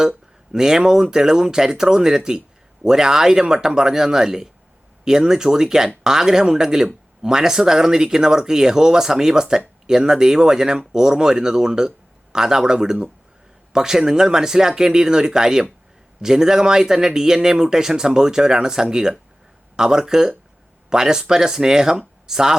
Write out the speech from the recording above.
നിയമവും തെളിവും ചരിത്രവും നിരത്തി 1000 വട്ടം പറഞ്ഞു തന്നതല്ലേ എന്ന് ചോദിക്കാൻ ആഗ്രഹമുണ്ടെങ്കിലും മനസ്സ് തകർന്നിരിക്കുന്നവർക്ക് യഹോവ സമീപസ്ഥൻ എന്ന ദൈവവചനം ഓർമ്മ വരുന്നതുകൊണ്ട് അതവിടെ വിടുന്നു. പക്ഷേ നിങ്ങൾ മനസ്സിലാക്കേണ്ടിയിരുന്ന ഒരു കാര്യം, ജനിതകമായി തന്നെ DNA mutation സംഭവിച്ചവരാണ് സംഘികൾ. അവർക്ക് പരസ്പര സ്നേഹം,